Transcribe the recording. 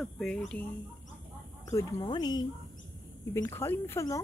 Birdie. Good morning. You've been calling me for a long.